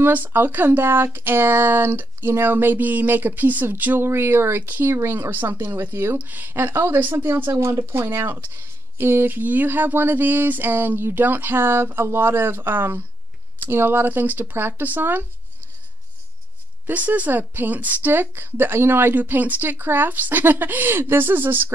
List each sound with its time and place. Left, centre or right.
0.0 s speech: right
6.1 s speech: right
7.0 s speech: right
7.6 s speech: right
16.8 s speech: right